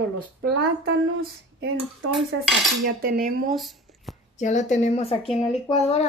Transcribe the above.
Los plátanos, entonces aquí ya la tenemos aquí en la licuadora.